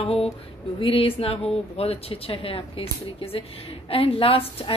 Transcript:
हो, UV rays ना हो, बहुत अच्छे अच्छा है आपके इस तरीके से। And last.